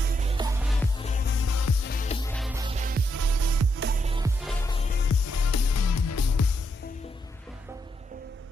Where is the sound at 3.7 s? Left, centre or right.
Right.